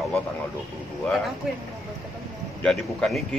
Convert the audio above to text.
Allah tanggal 22. Aku yang mau ketemu. Jadi bukan Niki.